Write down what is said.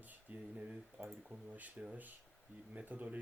diye yine bir ayrı konu başlığı var. Bir metodoloji.